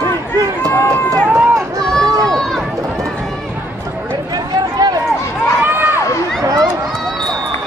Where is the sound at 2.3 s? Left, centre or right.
Centre.